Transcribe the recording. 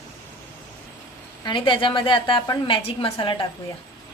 आणि त्याच्यामध्ये आता आपण मॅजिक मसाला टाकूया.